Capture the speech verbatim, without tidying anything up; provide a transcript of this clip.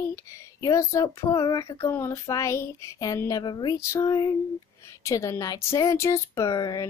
You're so poor I could go on a fight and never return to the nights and just burn.